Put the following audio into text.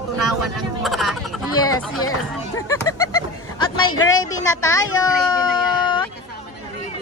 Tunawan ang kumakain. Yes. At may gravy na tayo. Gravy na yan. May kasama ng gravy.